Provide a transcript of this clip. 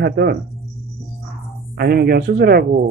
하던 아니면 그냥 수술하고.